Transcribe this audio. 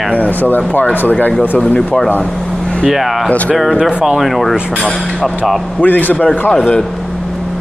Yeah, sell that part so the guy can go throw the new part on. Yeah, they're following orders from up top. What do you think is a better car, the